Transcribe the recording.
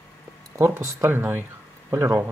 Корпус стальной, полированный.